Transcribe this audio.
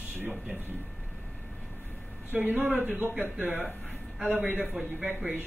使用电梯。 So in order to look at the elevator for evacuation,